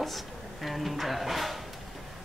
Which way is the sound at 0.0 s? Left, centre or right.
Centre.